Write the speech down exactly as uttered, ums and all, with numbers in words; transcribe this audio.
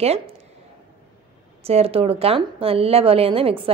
ചേർത്ത് കൊടുക്കാം. നല്ലപോലെ ഒന്ന് മിക്സ്.